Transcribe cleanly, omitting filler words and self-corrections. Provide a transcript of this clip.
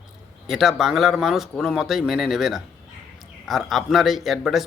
এটা বাংলার মানুষ কোনো মতেই মেনে নেবে না। আর আপনার এই অ্যাডভার্টাইজ।